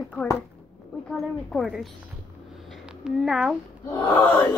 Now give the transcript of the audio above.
Recorder. We call it recorders. Now.